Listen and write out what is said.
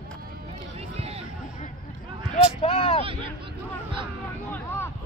Good pass.